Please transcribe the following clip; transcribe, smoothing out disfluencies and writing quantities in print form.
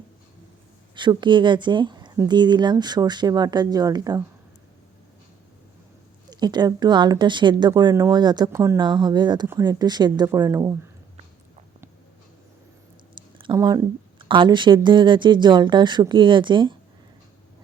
শুকিয়ে গেছে, দিয়ে দিলাম সর্ষে বাটার জলটা। এটা একটু আলুটা সেদ্ধ করে নেবো, যতক্ষণ না হবে ততক্ষণ একটু সেদ্ধ করে নেবো। আমার আলু সেদ্ধ হয়ে গেছে, জলটা শুকিয়ে গেছে।